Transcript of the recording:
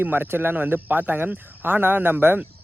மறைச்சிடலான்னு வந்து பார்த்தாங்க. ஆனால் நம்ம